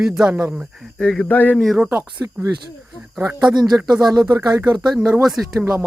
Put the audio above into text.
विष जाणार नाही. एकदा हे न्यूरोटॉक्सिक विष रक्तात इंजेक्ट झालं तर काय करतंय, नर्वस सिस्टीमला.